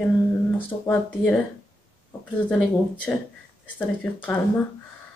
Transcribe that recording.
Non sto qua a dire, ho preso delle gocce per stare più calma.